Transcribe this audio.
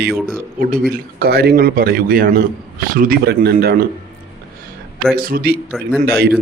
യോട് ഒടുവിൽ കാര്യങ്ങൾ പറയുകയാണ്. ശ്രുതി പ്രഗ്നന്റാണ്. ശ്രുതി പ്രഗ്നന്റ് ആയിരുന്നു.